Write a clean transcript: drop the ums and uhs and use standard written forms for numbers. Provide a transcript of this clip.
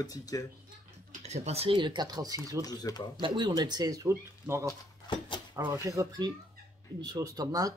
Ticket. C'est passé le 4 au 6 août. Je sais pas. Ben oui, on est le 16 août. Non. Alors j'ai repris une sauce tomate.